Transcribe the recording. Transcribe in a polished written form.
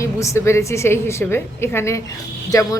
বুঝতে পেরেছি সেই হিসেবে। এখানে যেমন।